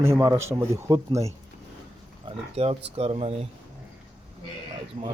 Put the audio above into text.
हे महाराष्ट्रामध्ये होत नाही आणि त्याच कारणाने आज.